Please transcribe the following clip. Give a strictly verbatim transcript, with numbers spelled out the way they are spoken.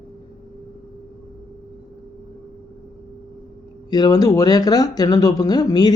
இதில் வந்து ஒரு ஏக்கரா தென்னந்தோப்புங்க. மீதி.